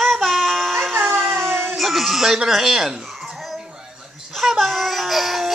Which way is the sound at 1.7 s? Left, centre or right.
Centre.